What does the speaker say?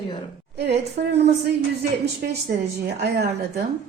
Evet, fırınımızı 175 dereceye ayarladım.